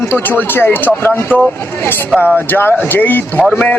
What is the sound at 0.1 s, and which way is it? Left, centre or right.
Speech, left.